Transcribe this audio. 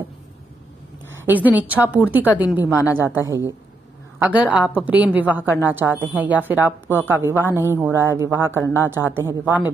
इस दिन इच्छा पूर्ति का दिन भी माना जाता है ये। अगर आप प्रेम विवाह करना चाहते हैं या फिर आपका विवाह नहीं हो रहा है, विवाह करना चाहते हैं, विवाह में।